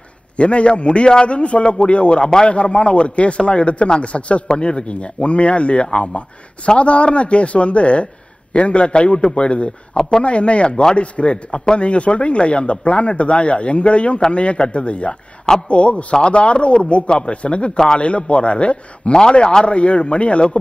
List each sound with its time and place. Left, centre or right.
0.4 s speech: left